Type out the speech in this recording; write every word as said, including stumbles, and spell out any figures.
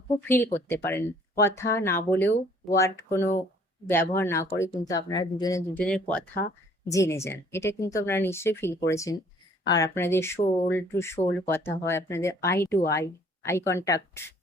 খুব ফিল করতে পারেন। কথা না বলেও, ওয়ার্ড কোনো ব্যবহার না করে কিন্তু আপনারা দুজনে দুজনের কথা জেনে যান। এটা কিন্তু আপনারা নিশ্চয়ই ফিল করেছেন। আর আপনাদের soul two soul কথা হয়, আপনাদের eye to eye eye contact.